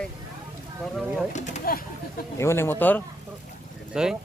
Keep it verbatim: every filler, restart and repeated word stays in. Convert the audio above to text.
Iwan yung motor? Soy?